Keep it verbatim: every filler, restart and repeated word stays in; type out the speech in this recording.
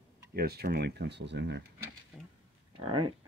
Yeah, there's tourmaline pencils in there. Yeah. All right.